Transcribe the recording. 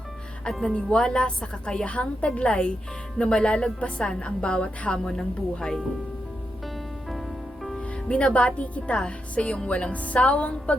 At naniwala sa kakayahang taglay na malalagpasan ang bawat hamon ng buhay. Binabati kita sa iyong walang sawang pag